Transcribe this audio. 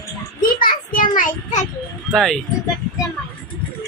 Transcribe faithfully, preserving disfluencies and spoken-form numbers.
দুই পাশ দিয়ে মাইক থাকে। তাই? দুই পাশ দিয়ে মাইক।